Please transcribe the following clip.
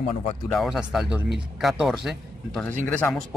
Manufacturados hasta el 2014. Entonces ingresamos.